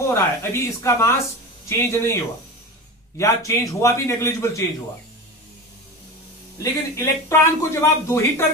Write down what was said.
हो रहा है, अभी इसका मास चेंज नहीं हुआ, या चेंज हुआ भी नेग्लिजिबल चेंज हुआ। लेकिन इलेक्ट्रॉन को जब आप दो हीटर।